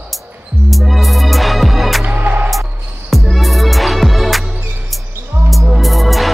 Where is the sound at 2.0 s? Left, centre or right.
Right.